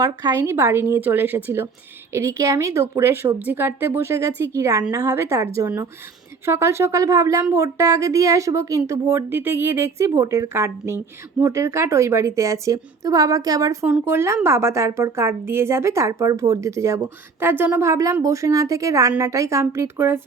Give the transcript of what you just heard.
আর খাইনি, বাড়ি নিয়ে চলে এসেছিলো। এদিকে আমি দুপুরে সবজি কাটতে বসে গেছি, কি রান্না হবে তার জন্য। সকাল সকাল ভাবলাম ভোটটা আগে দিয়ে আসবো, কিন্তু ভোট দিতে গিয়ে দেখছি ভোটের কার্ড নেই, ভোটের কার্ড ওই বাড়িতে আছে। তো বাবাকে আবার ফোন করলাম, বাবা তারপর কার্ড দিয়ে যাবে, তারপর ভোট দিতে যাব। তার জন্য ভাবলাম বসে না থেকে রান্নাটাই কমপ্লিট করে।